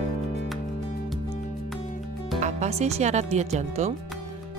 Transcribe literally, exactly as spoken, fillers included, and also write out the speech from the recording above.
Apa sih syarat diet jantung?